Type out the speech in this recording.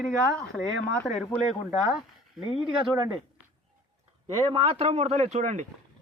అసలు ఏ మాత్రం ఎరుపు లేకుండా నీట్గా చూడండి, ఏ మాత్రం ముడతలేదు చూడండి.